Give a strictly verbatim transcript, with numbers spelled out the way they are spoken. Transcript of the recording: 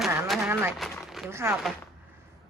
หารมาทางนั้นหน่อยกินข้าวไป